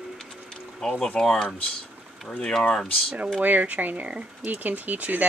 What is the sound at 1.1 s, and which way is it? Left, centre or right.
Speech, centre.